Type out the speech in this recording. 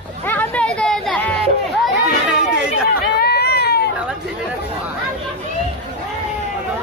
আমার ছেলেরা।